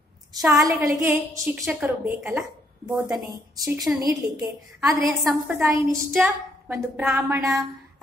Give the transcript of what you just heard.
ಶಾಲೆಗಳಿಗೆ ಶಿಕ್ಷಕರು ಬೇಕಲ್ಲ, ಬೋಧನೆ ಶಿಕ್ಷಣ ನೀಡಲಿಕ್ಕೆ. ಆದರೆ ಸಂಪ್ರದಾಯನಿಷ್ಠ ಒಂದು ಬ್ರಾಹ್ಮಣ.